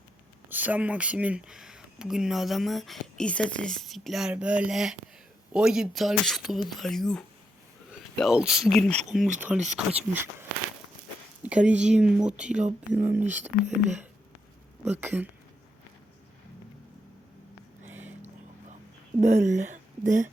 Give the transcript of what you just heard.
Saint-Maximin bugünün adamı. İstatistikler böyle. 17 tane şutumuz var yuh. Ve 6'sı girmiş, 11 tanesi kaçmış. Kaleci Motila bilmem ne işte böyle. Bakın. Böyle de.